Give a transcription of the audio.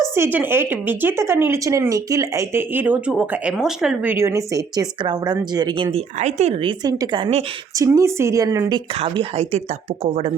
Season 8 విజేతగా నిలిచిన నిఖిల్ అయితే ఈరోజు ఒక ఎమోషనల్ వీడియోని షేర్ చేసుకురావడం జరిగింది. అయితే రీసెంట్గానే చిన్ని సీరియల్ నుండి కావ్య అయితే తప్పుకోవడం.